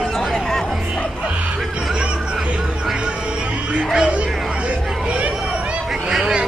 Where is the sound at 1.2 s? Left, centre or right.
Right.